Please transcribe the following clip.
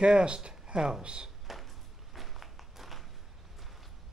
Cast house.